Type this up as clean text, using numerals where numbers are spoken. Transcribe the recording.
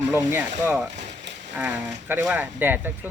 ลงเนี่ยก็ เขาเรียกว่าแดดจากช่วง